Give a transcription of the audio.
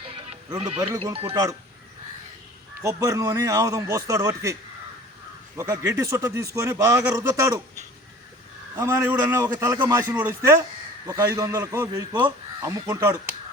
రెండు బర్రెలు కొనుక్కుంటాడు. కొబ్బరి నూనె ఆముదం పోస్తాడు వాటికి. ఒక గడ్డి సుట్ట తీసుకొని బాగా రుద్దుతాడు. ఎవడన్నా ఒక తలక మాసినోడు వస్తే ఒక 500కో 1000కో అమ్ముకుంటాడు.